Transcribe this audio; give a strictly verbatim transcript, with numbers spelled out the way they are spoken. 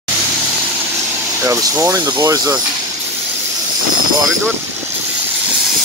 Now this morning the boys are right into it.